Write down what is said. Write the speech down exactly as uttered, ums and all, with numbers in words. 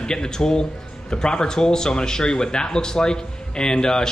Getting the tool, the proper tool, so I'm gonna show you what that looks like and uh,